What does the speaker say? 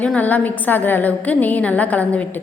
நல்லா மிக்ஸ் ஆகிற அளவுக்கு நெய் நல்லா கலந்து விட்டு.